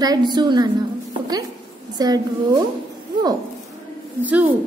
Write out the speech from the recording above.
Write zoo, Nana. Okay, Z O O, zoo.